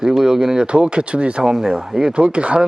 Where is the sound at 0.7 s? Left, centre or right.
Right.